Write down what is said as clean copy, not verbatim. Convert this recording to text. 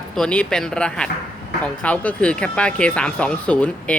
ตัวนี้เป็นรหัสของเขาก็คือ Kappa K320A.